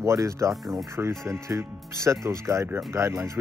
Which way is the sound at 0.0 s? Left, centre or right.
Right.